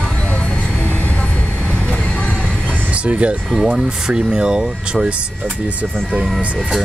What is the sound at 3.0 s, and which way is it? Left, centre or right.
Speech, right.